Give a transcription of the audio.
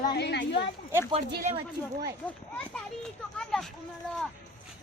એ પડજી લે વચ્ચે હોય. તારી તો આ ડક્કુ મેલો.